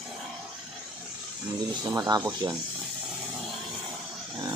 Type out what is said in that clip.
Ang bilis na matapos yan.